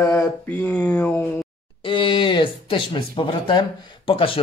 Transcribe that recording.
Piu. I jesteśmy z powrotem. Pokaż.